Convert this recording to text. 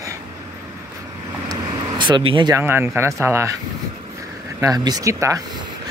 Selebihnya jangan, karena salah. Nah, bis kita.